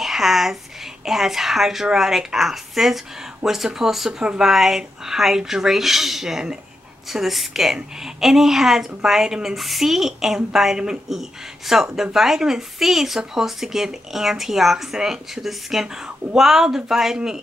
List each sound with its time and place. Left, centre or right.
0.0 s a woman's voice: centre
4.2 s a woman's voice: centre
4.5 s a woman's voice: centre